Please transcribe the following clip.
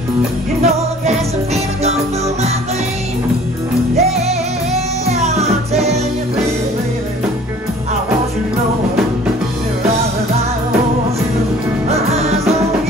You know the passion fever goes through my veins. Yeah, I'm telling you, pretty baby, I want you to know that I want you. My eyes on you.